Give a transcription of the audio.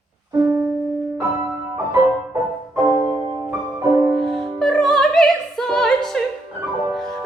Пробіг зайчик.